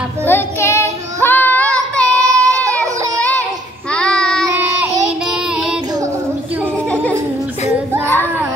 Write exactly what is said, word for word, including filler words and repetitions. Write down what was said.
आपके होते हुए हमें इन्हें दूं क्यों सजा।